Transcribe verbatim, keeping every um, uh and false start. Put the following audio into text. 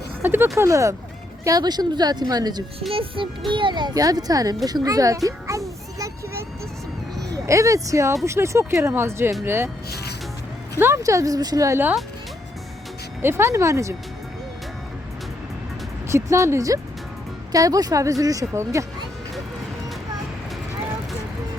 Hadi bakalım. Gel başını düzelteyim anneciğim. Şile zıplıyor. Gel bir tanem başını düzelteyim. Anne, anne Şile küvette zıplıyor. Evet ya bu şile çok yaramaz Cemre. Ne yapacağız biz bu şilayla? Efendim anneciğim. Kitle anneciğim. Gel boş ver biz yürüyüş yapalım gel.